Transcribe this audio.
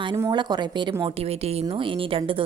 അനുമോളെ കുറേ പേര് മോട്ടിവേറ്റ് ചെയ്യുന്നു. ഇനി 2